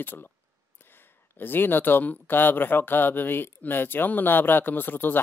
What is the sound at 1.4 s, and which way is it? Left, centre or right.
Speech, left.